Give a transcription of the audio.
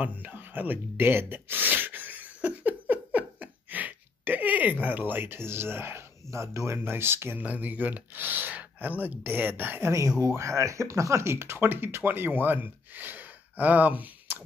I look dead. Dang, that light is not doing my skin any good. I look dead. Anywho, Hypnotiq 2021.